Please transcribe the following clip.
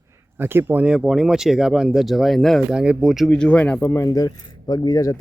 આખી પોણી પોણીમાં છે કે આપણે અંદર જવાય ન, કારણ કે પોચું બીજું હોય ને આપણને અંદર પગ બીજા જતા.